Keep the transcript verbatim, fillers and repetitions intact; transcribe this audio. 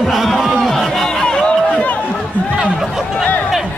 Ramos.